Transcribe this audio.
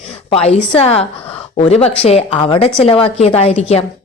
പൈസ ഒരുപക്ഷെ അവിടെ ചെലവാക്കിയതായിരിക്കാം.